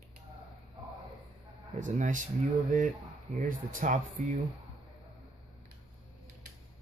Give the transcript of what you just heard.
Here's a nice view of it. Here's the top view.